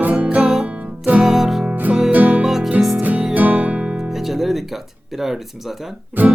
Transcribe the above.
Kadar bayılmak istiyor. Hecelere dikkat. Birer ritim zaten.